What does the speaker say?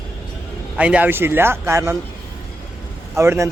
അതിന്റെ ആവശ്യമില്ല, കാരണം അവിടുന്ന്.